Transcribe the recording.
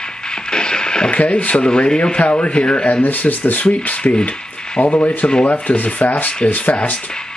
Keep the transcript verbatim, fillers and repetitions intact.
Okay, so the radio power here, and this is the sweep speed. All the way to the left is the fast is fast.